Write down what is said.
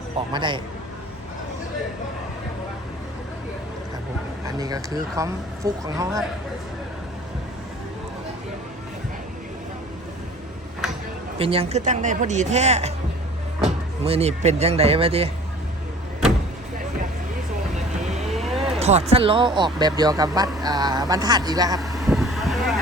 ออกมาได้ ครับผมอันนี้ก็คือความฟุกของเขาครับ เป็นหยังคือตั้งได้พอดีแท้ มือนี่เป็นยังไงวะดิ ถอดสั้นล้อออกแบบเดียวกับวัดบ้านธาตุอีกแล้วครับ